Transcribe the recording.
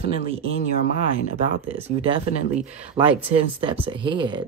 Definitely in your mind about this. You definitely like 10 steps ahead.